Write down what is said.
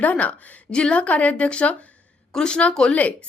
बुलढाणा जिल्हा कार्याध्यक्ष कृष्णा कोल्हे.